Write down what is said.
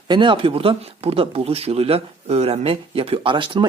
Ve ne yapıyor burada? Burada buluş yoluyla öğrenme yapıyor. Araştırma.